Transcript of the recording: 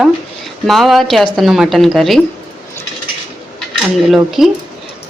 మా వారు చేస్తున్న మటన్ కర్రీ, అందులోకి.